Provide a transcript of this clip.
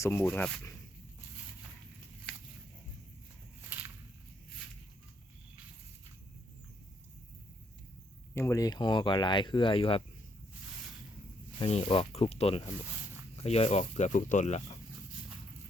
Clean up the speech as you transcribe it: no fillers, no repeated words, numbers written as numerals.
สมบูรณ์ครับ ยังบริหอก็หลายเครืออยู่ครับ อันนี้ออกทุกต้นครับ ก็ย่อยออกเกือบทุกต้นละ